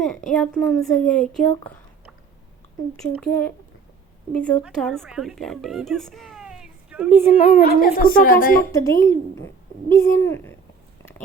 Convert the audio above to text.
Yapmamıza gerek yok. Çünkü biz o tarz kulüpler değiliz. Bizim amacımız Arada sırada kupa kasmak da değil. Bizim